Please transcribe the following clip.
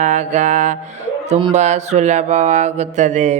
ಆಗ ತುಂಬ ಸುಲಭವಾಗುತ್ತದೆ.